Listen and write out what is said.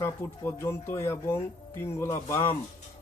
Foot পর্যন্ত এবং পিঙ্গলা বাম।